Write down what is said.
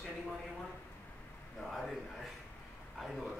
Any money you want? No, I didn't. I know what.